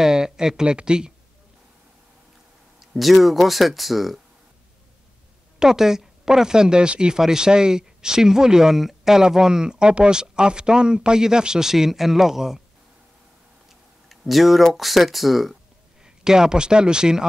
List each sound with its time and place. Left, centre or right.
0.0 s speech: centre
2.8 s speech: centre
5.6 s speech: centre
14.0 s speech: centre
16.0 s speech: centre